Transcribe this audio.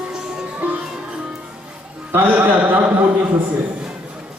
તારે ત્યાં તક મોટી થશે.